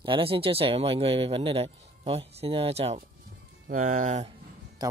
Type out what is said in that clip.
Đấy là xin chia sẻ với mọi người về vấn đề đấy. Thôi, xin chào và cảm.